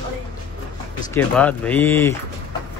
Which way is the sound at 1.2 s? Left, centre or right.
Centre.